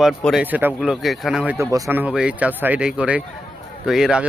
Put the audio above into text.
পরে সেটআপগুলোকে এখানে হয়তো বসানো হবে এই চার সাইডেই করে। তো এর আগে।